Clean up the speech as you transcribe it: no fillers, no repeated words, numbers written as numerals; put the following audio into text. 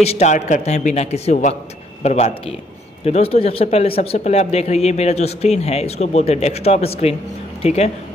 Start करते हैं बिना किसी वक्त बर्बाद किए। तो दोस्तों सबसे पहले आप देख रहे हैं ये मेरा जो स्क्रीन है इसको बोलते हैं डेस्कटॉप स्क्रीन, ठीक है।